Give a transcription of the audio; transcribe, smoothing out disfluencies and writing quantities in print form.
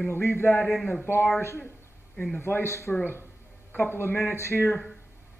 I'm going to leave that in the bars, in the vise for a couple of minutes here.